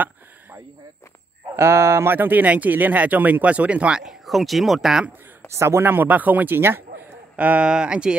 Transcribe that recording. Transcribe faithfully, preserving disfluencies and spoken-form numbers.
À, mọi thông tin này anh chị liên hệ cho mình qua số điện thoại không chín một tám sáu bốn năm một ba không anh chị nhé. À, anh chị.